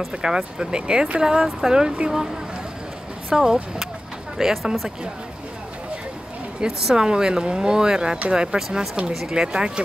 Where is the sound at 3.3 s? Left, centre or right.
Centre.